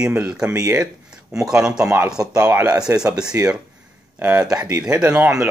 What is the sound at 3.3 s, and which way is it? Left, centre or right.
Speech, right.